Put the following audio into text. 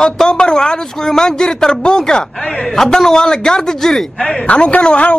Oktoobar waxaa la isku imaan jiri tarbuunka, haddana waa la gaardi jiri. Anunkana waxaan.